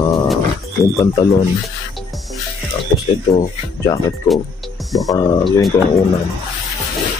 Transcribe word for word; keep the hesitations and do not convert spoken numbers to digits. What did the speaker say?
Uh, yung pantalon. Tapos ito, jacket ko. Baka gawin ko ang unan.